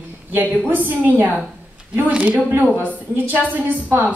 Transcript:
Я бегу семеня. Люди, люблю вас, ни часу не спам.